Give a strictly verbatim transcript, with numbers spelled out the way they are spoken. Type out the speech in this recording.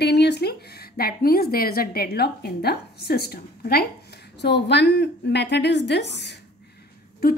Simultaneously, that means there is a deadlock in the system, right? So one method is this. To